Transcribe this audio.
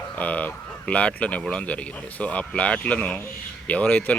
ప్లాట్లను ఇవ్వడం జరిగింది. సో ఆ ప్లాట్లను ఎవరైతే